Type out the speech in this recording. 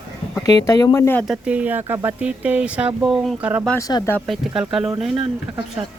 Makita yo man, adda ti kabatite, sabong, karabasa, adda pay ti kalkalonay nan, kakabsat.